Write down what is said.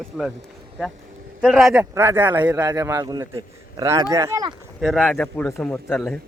बसलो आम्ही. का? चल राजा, राजा आला. हे राजा मागून येते राजा. हे राजा पुढे समोर चाललाय.